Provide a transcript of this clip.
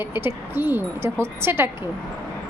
এটা কি, এটা হচ্ছেটা কি?